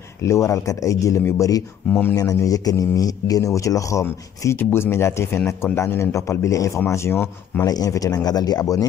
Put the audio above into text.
Li waral kat ay jëlam yu bari moom nee nañu Yékini mi génnewu ci loxoom. Fii ci Buzz Media TV nag kon daañu leen toppal bi la information. Ma lay invité nag nga dal di abonné.